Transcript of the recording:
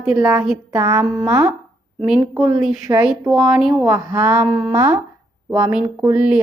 இல்லாஹி தாம்மா மின் குல்லி ஷைத்வானி வஹாம்மா வமின் குல்லி.